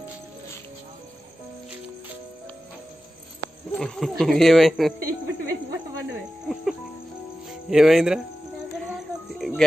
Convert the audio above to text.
ఏమైంది? ఏమైందిరా?